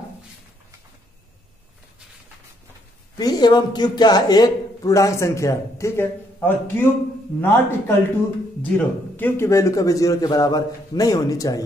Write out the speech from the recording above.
P एवं Q क्या है, एक पूर्णांक संख्या, ठीक है, और q not equal to 0, q की वैल्यू कभी 0 के बराबर नहीं होनी चाहिए।